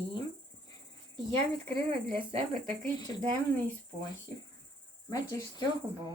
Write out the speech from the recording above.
І я відкрила для себе такий чудесний спосіб. Бачиш, з цього боку.